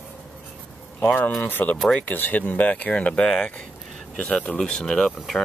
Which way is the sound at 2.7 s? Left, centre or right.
Left.